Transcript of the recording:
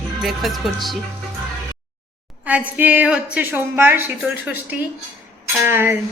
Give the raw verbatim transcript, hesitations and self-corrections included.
Breakfast করছি। আজকে হচ্ছে সোমবার, শীতল ষষ্ঠী।